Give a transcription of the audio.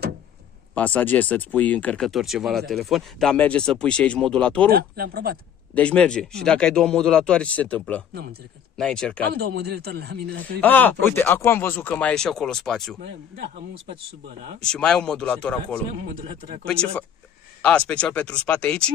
Pasager, să-ți pui încărcător ceva la telefon. Dar merge să pui și aici modulatorul? Da, l-am probat. Deci merge. Și dacă ai două modulatoare, ce se întâmplă? Nu am încercat. N-ai încercat. Am două modulatoare la mine, dacă vrei. Ah, uite, acum am văzut că mai e și acolo spațiu. Mai am, da, am un spațiu sub ăla. Și mai e un modulator acolo. Și mai am un modulator acolo. Păi ce A, special pentru spate aici?